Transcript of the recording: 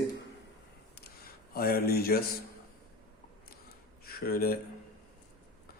Ayarlayacağız. Şöyle.